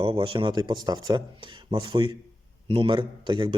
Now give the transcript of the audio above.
O, właśnie na tej podstawce ma swój numer, tak jakby.